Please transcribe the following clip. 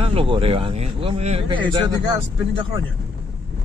Άλογο ρε Ιωάννη, εγώ είμαι Ναι, εσύ οδηγάς 50 χρόνια.